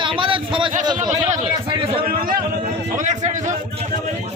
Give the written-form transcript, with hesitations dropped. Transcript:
আমাদের সবাই।